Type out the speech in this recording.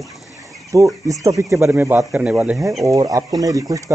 तो इस टॉपिक के बारे में बात करने वाले हैं और आपको मैं रिक्वेस्ट।